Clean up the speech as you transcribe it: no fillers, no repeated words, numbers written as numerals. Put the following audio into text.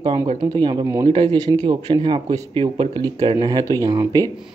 काम करता हूँ। तो यहाँ पे मोनेटाइजेशन की ऑप्शन है, आपको इस पे ऊपर क्लिक करना है। तो यहाँ पे